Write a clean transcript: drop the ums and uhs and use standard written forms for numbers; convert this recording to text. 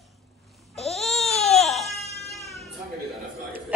Fangen wir mit einer Frage.